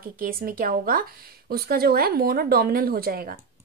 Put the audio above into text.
के केस में क्या होगा, उसका जो है मोनोडोमिनल हो जाएगा।